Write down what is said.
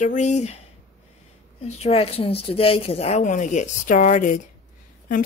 To read instructions today because I want to get started. I'm